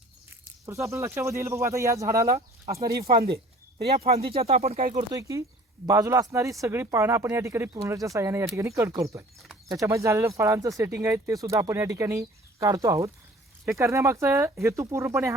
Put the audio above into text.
थोडंसं आपल्या लक्षामध्ये येईल बाबा, आता या झाडाला असणारी ही फांदे, तर या फांदीची आता आपण काय करतोय की बाजूला असणारी सगळी पानं आपण या ठिकाणी प्रुनरच्या साहाय्याने या ठिकाणी कट करतोय. त्याच्यामध्ये झालेलं फळांचं सेटिंग आहे ते सुद्धा आपण या ठिकाणी काढतो आहोत. हे करण्यामागचा हेतू पूर्णपणे.